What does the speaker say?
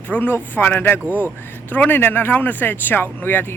Bruno Fernandes ကိုသူတို့အနေနဲ့2026နွေရာသီ